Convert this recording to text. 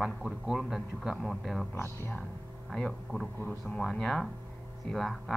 Kurikulum dan juga model pelatihan. Ayo guru-guru semuanya, silahkan.